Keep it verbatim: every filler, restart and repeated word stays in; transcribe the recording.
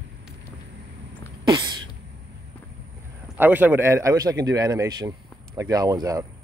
I wish I would add, I wish I can do animation like the Odd Ones Out.